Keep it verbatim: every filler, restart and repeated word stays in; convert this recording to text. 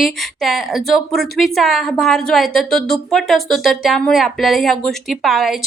त्या जो पृथ्वीचा भार जो आहे तर तो दुप्पट असतो, तर त्यामुळे आपल्याला ह्या गोष्टी पाळायच्या.